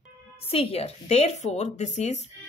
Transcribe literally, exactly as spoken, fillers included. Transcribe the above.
See here, therefore this is